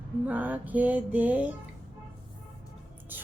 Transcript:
না খেয়ে দে।